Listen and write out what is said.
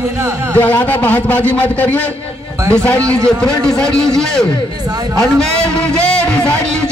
ज्यादा बहसबाजी मत करिए, डिसाइड लीजिए, तुरंत डिसाइड लीजिए। अनमोल डीजे डिसाइड लीजिए।